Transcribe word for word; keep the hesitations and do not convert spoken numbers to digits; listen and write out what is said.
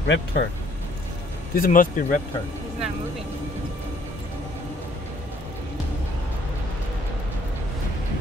Raptor. This must be raptor. He's not moving.